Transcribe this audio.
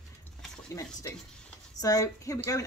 That's what you're meant to do. So here we go in